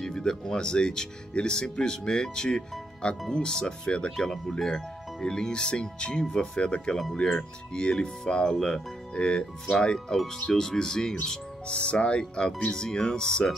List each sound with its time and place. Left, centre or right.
0.0 s speech: centre